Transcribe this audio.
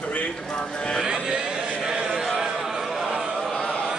Shvrit. Amen.